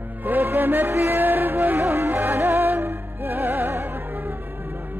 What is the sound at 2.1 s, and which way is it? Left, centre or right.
Music, right.